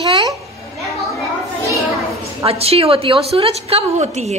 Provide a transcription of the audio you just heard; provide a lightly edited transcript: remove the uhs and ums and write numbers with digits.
है? अच्छी होती है। और सूरज कब होती है?